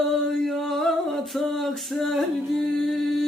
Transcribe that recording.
yatak serdim.